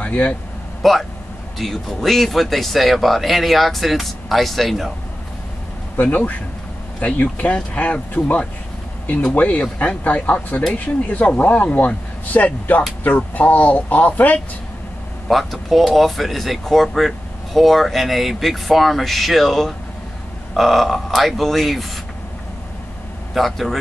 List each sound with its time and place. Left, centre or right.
0.0 s vehicle: left
0.8 s speech: centre
5.9 s speech: left
15.2 s speech: centre
23.3 s speech: centre